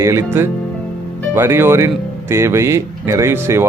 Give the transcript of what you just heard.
கையளித்து வறியோரின் தேவையை நிறைவு செய்வார்.